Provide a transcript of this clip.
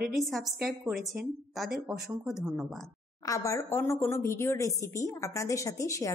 Already subscribe করেছেন তাদের অসংখ্য ধন্যবাদ। আবার অন্য কোনো ভিডিও রেসিপি আপনাদের সাথে শেয়ার।